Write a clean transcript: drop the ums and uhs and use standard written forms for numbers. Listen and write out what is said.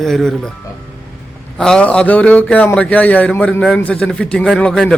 5000 വരില്ല. അതൊരു ക്യാമറയ്ക്ക് 5000 വരുന്നതനുസരിച്ച് ഫിറ്റിങ് കാര്യങ്ങളൊക്കെ അതിന്റെ.